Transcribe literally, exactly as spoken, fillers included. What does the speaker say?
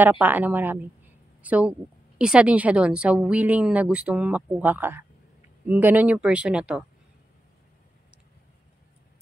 Darapaan ng marami. So, isa din siya doon sa willing na gustong makuha ka. Ganon yung person na to.